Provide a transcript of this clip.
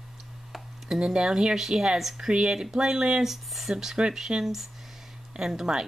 And then down here she has created playlists, subscriptions, and like